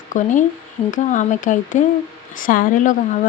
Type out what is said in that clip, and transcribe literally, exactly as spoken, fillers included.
కొని ఇంకా ఆమెకైతే శారీలో కావాలి.